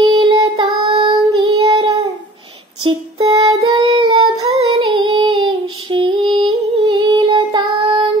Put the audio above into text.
ಶ್ರೀಲತಾಂಗಿಯರ ಚಿತ್ತದಲ್ಲಭನೆ ಶ್ರೀಲತಾಂಗಿಯರ.